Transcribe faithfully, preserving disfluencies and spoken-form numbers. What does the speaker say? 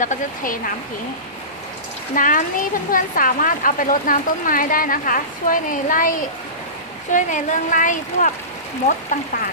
แล้วก็จะเทน้ำทิ้ง น้ำนี่เพื่อนๆสามารถเอาไปรดน้ำต้นไม้ได้นะคะ ช่วยในไล่ ช่วยในเรื่องไล่พวกมดต่างๆ